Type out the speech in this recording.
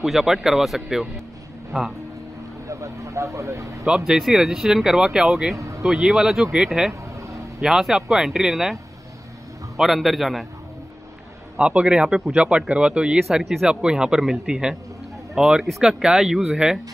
पूजा पाठ करवा सकते हो। हाँ, तो आप जैसे ही रजिस्ट्रेशन करवा के आओगे तो ये वाला जो गेट है यहाँ से आपको एंट्री लेना है और अंदर जाना है। आप अगर यहाँ पे पूजा पाठ करवा तो ये सारी चीज़ें आपको यहाँ पर मिलती हैं। और इसका क्या यूज़ है?